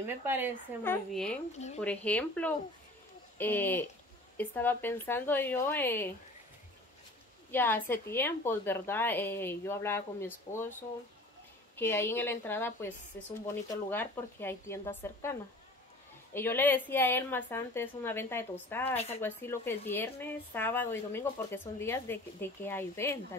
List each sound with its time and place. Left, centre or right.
0.0 s speech: centre
0.8 s a woman's voice: centre
7.5 s speech: centre
16.3 s speech: centre
18.9 s speech: left
19.2 s speech: centre